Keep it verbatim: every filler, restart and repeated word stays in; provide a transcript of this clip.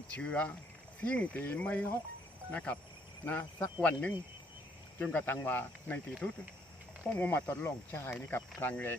เชื่อสิ่งที่ไม่ฮกนะครับนะสักวันหนึ่ง จนกระทั่งว่าในที่สุด ผมก็มาทดลองใช้นะครับครั้งแรก.